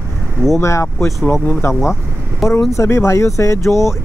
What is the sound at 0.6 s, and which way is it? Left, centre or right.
Speech, left.